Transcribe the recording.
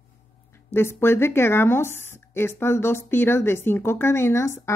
Después de que hagamos estas dos tiras de 5 cadenas,